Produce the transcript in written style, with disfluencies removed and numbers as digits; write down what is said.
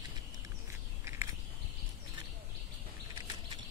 (no speech)